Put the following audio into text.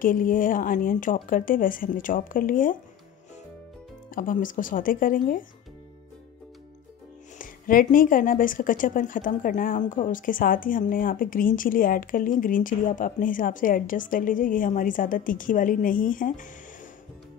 के लिए onion chop करते हैं वैसे हमने चॉप कर लिया है। अब हम इसको सौते करेंगे। रेड नहीं करना है, बस इसका कच्चापन ख़त्म करना है हमको। और उसके साथ ही हमने यहाँ पे green chilli add कर ली है। ग्रीन चिली आप अपने हिसाब से एडजस्ट कर लीजिए, ये हमारी ज़्यादा तीखी वाली नहीं है।